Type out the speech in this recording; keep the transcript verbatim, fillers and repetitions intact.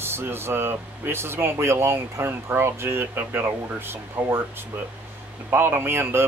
This is uh, this is gonna be a long-term project. I've got to order some parts, but the bottom end of